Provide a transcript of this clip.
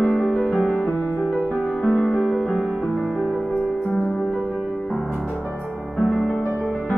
(no speech)